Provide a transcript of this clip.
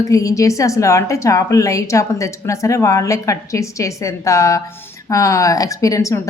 Clean చేసి అసలు అంటే చేపలు లైవ్ చేపలు తెచ్చుకున్నా సరే వాళ్ళే కట్ చేసి చేసేంత ఎక్స్పీరియన్స్ ఉంటుంది.